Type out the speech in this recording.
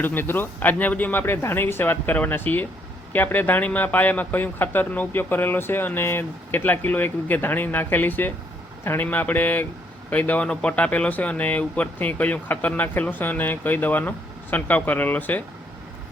ખેડૂત મિત્રો, આજના વિડીયોમાં આપણે ધાણી વિશે વાત કરવાના છીએ કે આપણે ધાણીમાં પાયામાં કયું ખાતરનો ઉપયોગ કરેલો છે અને કેટલા કિલો એક વીઘે ધાણી નાખેલી છે, ધાણીમાં આપણે કઈ દવાનો પટ આપેલો છે અને ઉપરથી કયું ખાતર નાખેલું છે અને કઈ દવાનો છંટકાવ કરેલો છે.